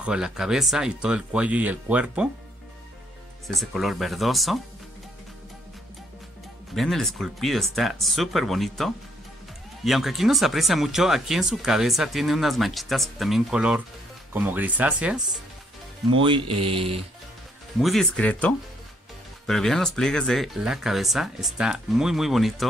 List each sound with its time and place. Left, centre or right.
0.0 s speech: centre
3.4 s speech: centre
6.7 s speech: centre
16.1 s speech: centre
17.7 s speech: centre